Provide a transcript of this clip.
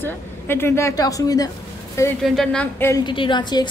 এই ট্রেনটার একটা অসুবিধা, এই ট্রেনটার নাম LTT Ranchi.